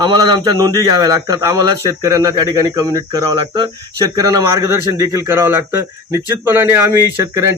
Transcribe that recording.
आम्हाला आमच्या नोंदी घ्याव्या लागतात, आम्हाला शेतकऱ्यांना त्या ठिकाणी कम्युनिट करावं लागतं, शेतकऱ्यांना मार्गदर्शन देखील करावं लागतं. निश्चितपणाने आम्ही शेतकऱ्यांच्या.